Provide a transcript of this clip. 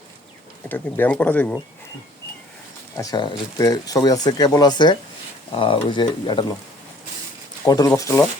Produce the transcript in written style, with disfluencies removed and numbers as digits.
এটা দিয়ে ব্যায়াম করা যাইব। আচ্ছা, এটাতে সবই আছে, কেবল আছে, আর ওই যে এটা লো, কন্ট্রোল বক্সটা লো।